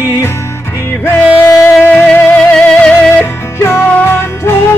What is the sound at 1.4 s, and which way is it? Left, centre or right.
Music, left.